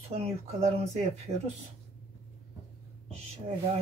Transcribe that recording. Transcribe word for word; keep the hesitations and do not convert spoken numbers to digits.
Son yufkalarımızı yapıyoruz. Şöyle.